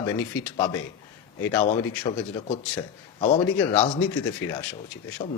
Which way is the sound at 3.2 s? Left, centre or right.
Centre.